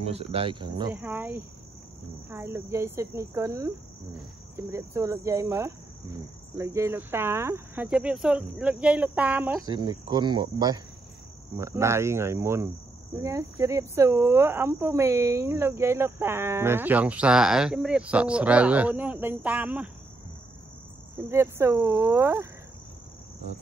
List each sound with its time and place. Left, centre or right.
0.0 s speech: right; by 19.9 s centre
21.3 s speech: centre